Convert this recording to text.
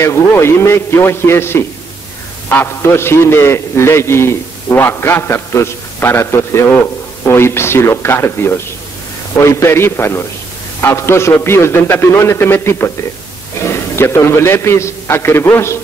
Εγώ είμαι και όχι εσύ. Αυτός είναι, λέγει, ο ακάθαρτος παρά το Θεό, ο υψηλοκάρδιος, ο υπερήφανος, αυτός ο οποίος δεν ταπεινώνεται με τίποτε. Και τον βλέπεις ακριβώς.